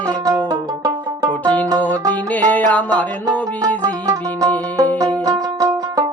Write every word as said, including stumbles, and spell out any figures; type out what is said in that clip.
গো, কঠিন দিনে আমার নবীজি বিনে।